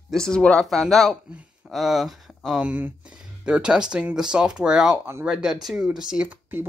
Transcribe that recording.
This is what I found out. They're testing the software out on Red Dead 2 to see if people